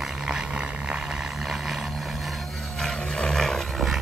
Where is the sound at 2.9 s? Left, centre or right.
Left.